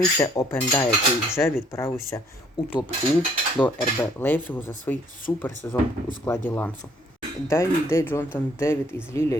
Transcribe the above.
Місце Опенда, який вже відправився у топ-клуб до РБ Лейпцигу за свій суперсезон у складі Лансу. Далі йде Джонатан Девід із Ліля.